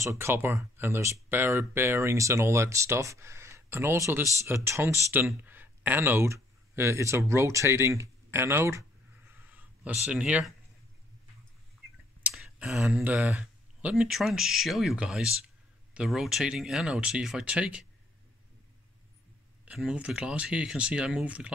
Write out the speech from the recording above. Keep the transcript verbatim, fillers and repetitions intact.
Also copper, and there's bearings and all that stuff. And also this uh, tungsten anode. Uh, it's a rotating anode that's in here. And uh, let me try and show you guys the rotating anode. See if I take and move the glass here, you can see I move the glass.